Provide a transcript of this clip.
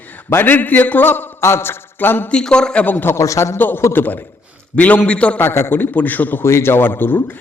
বাইরের ক্রিয়াকলাপ আজ ক্লান্তিকর এবং ধকলসাধ্য হতে পারে। বিলম্বিত টাকা কড়ি পরিশোধ হয়ে যাওয়ার দরুন।